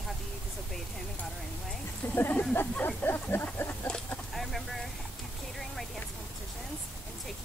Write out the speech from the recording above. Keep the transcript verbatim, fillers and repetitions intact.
Happy you disobeyed him and got her anyway. I remember you catering my dance competitions and taking